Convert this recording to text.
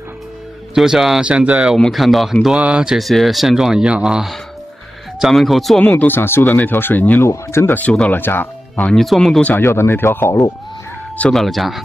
就像现在我们看到很多这些现状一样啊，家门口做梦都想修的那条水泥路，真的修到了家啊！你做梦都想要的那条好路，修到了家。